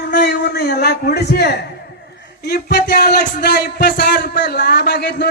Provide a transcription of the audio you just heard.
ಇವನ್ನ ಎಲ್ಲ ಕೂಡಿಸಿ 22,20,000 ರೂಪಾಯಿ ಲಾಭ ಆಗೈತ್.